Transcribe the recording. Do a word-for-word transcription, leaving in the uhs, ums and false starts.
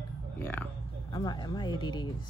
Yeah. I'm a, my A D D is.